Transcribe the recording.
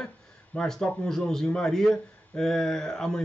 Mas tal como o Joãozinho Maria, a mãe